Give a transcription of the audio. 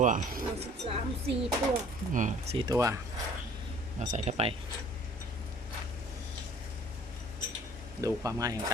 13 4 ตัว สี่ตัว เอาใส่เข้าไป ดูความง่ายของการ